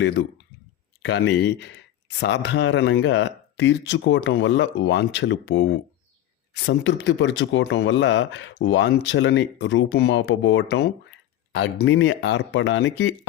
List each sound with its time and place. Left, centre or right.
0.0 s speech: left